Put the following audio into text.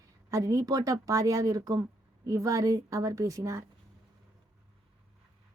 அது நீ போட்ட பாதையாக இருக்கும். இவ்வாறு அவர் பேசினார்.